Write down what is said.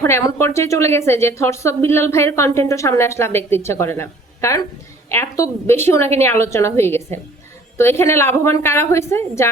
এখন এমন পর্যায়ে চলে গেছে যে থটস অফ বিল্লাল ভাইয়ের কন্টেন্টও সামনে আসলে আর দেখতে ইচ্ছা করে না, কারণ এত বেশি ওনাকে নিয়ে আলোচনা হয়ে গেছে। তো এখানে লাভবান কারা হয়েছে?